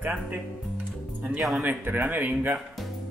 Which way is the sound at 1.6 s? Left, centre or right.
Right.